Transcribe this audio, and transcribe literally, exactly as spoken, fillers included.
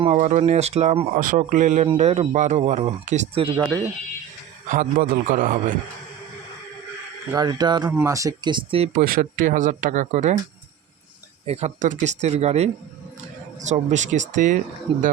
আবারও নিয়ে আসলাম অশোক লেল্যান্ডের বারো বারো কিস্তির গাড়ি, হাত বদল করা হবে। গাড়িটার মাসিক কিস্তি পঁয়ষট্টি হাজার টাকা করে। একাত্তর কিস্তির গাড়ি, চব্বিশ কিস্তি।